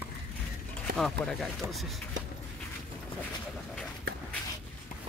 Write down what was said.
Vamos por acá entonces.